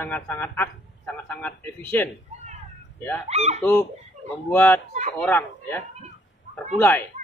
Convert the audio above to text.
Sangat-sangat efisien ya untuk membuat seseorang ya terkulai.